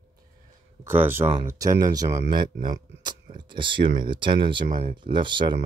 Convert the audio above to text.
Because the tendons in my no, excuse me, the tendons in my left side of my